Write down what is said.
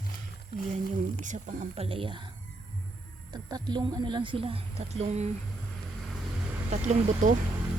Ayan yung isa pang ampalaya. Tatlong ano lang sila, tatlong buto.